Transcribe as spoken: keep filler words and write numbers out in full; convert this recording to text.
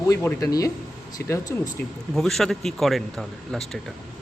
ওই বডিটা নিয়ে, সেটা হচ্ছে মোস্ট ইম্পর্টেন্ট। ভবিষ্যতে কি করেন তাহলে লাস্টে এটা?